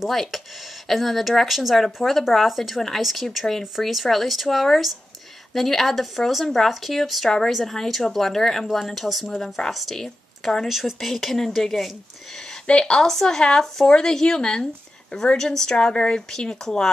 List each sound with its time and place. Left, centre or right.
0.1 s speech: centre
7.2 s speech: centre
9.4 s speech: centre
10.7 s speech: centre
12.6 s speech: left
13.0 s speech: centre
16.3 s speech: centre